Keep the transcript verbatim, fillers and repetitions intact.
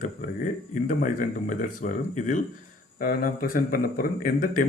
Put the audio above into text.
பிறகு இந்த மாதிரி ரெண்டு மெத்தட்ஸ் வரும். இதில் நான் ப்ரெசென்ட் பண்ண போகிறேன் எந்த.